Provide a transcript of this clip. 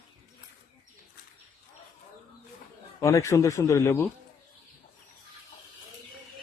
অনেক সুন্দর সুন্দর লেবু।